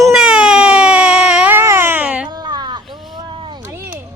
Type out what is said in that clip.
แน่ สละด้วย